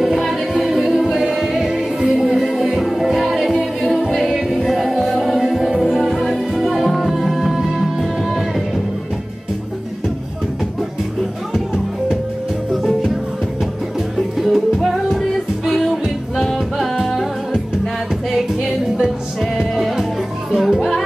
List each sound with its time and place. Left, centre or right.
0.0 s music: centre
14.1 s music: centre
19.5 s music: centre